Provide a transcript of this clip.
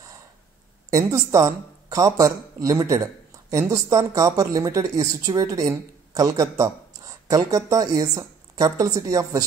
Hindustan Copper Limited. Hindustan Copper Limited is situated in Calcutta. Calcutta is capital city of West.